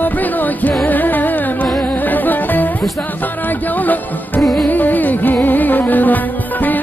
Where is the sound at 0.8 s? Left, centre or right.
Left.